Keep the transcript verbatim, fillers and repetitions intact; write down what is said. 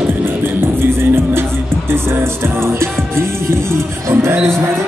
Been up in movies, ain't no Nazi this ass down. Hee hee, I'm bad as Michael.